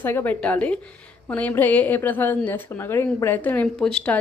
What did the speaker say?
పెట్టాలి. మనం ఏ ప్రసాదం చేసుకున్నా కూడా. ఇప్పుడైతే మేము పూజ స్టార్ట్.